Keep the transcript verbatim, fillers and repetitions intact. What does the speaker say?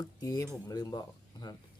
มื่อกี้ผมลืมบอกนะครับ